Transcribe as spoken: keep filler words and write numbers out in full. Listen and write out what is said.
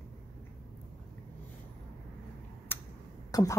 Compound.